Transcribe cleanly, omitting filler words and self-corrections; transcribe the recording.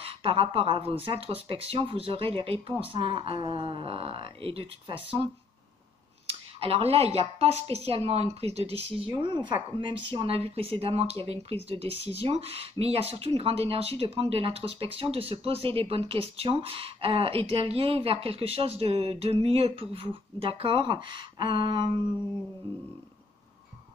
Par rapport à vos introspections, vous aurez les réponses. Hein, et de toute façon, alors là, il n'y a pas spécialement une prise de décision, enfin, même si on a vu précédemment qu'il y avait une prise de décision, mais il y a surtout une grande énergie de prendre de l'introspection, de se poser les bonnes questions et d'aller vers quelque chose de mieux pour vous, d'accord?